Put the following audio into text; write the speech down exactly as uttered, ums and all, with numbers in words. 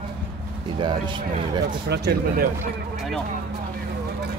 إلى الشميلات. For that gentleman there. I know.